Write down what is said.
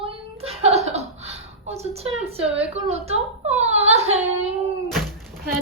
힘들어요. 저 체력 진짜 왜 그러죠?